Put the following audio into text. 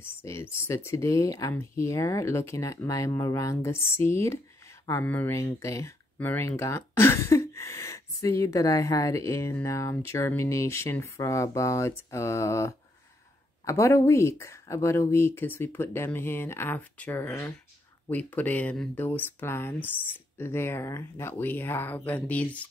So today I'm here looking at my moringa seed, or moringa seed that I had in germination for about a week, because we put them in after we put in those plants there that we have, and these.